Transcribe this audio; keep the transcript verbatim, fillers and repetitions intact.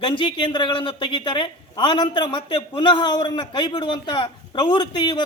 ಗಂಜಿ ಕೇಂದ್ರಗಳನ್ನು ತೆಗಿತಾರೆ. ಆ ನಂತರ ಮತ್ತೆ ಪುನಃ ಅವರನ್ನು ಕೈ ಬಿಡುವಂಥ ಪ್ರವೃತ್ತಿ ಇವತ್ತು.